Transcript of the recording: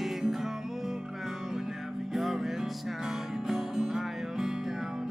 Come around whenever you're in town, you know I am down.